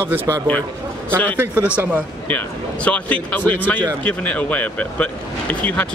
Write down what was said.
Love this bad boy. Yeah. And I think for the summer. Yeah. So I think we may have given it away a bit, but if you had to